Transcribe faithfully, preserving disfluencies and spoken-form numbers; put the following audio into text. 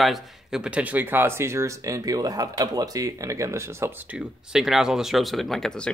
It could potentially cause seizures and people that have epilepsy. And again, this just helps to synchronize all the strobes so they blink at the same